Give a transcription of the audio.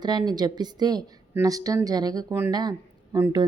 మంత్రాన్ని జపిస్తే నష్టం జరగకుండా ఉంటుంది.